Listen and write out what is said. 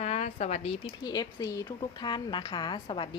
สวัสดีพี่พี่ FC ทุกๆท่านนะคะ สวัสดี